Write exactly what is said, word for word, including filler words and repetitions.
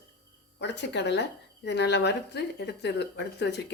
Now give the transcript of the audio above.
உடச்ச கடலை இதை நல்லா வறுத்து எடுத்து வறுத்து வச்சுருக்கேன்.